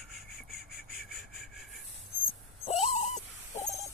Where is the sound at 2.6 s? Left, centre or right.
Left.